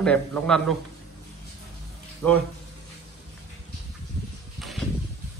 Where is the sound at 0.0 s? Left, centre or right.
Centre.